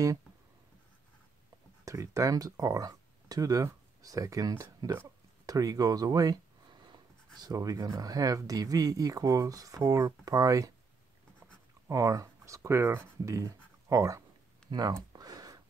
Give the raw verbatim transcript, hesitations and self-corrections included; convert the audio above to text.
three times r to the second. The three goes away, so we're gonna have dV equals four pi r square dr. Now